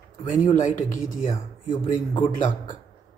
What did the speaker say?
When you light a ghee diya, you bring good luck.